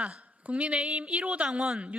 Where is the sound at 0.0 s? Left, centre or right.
Right.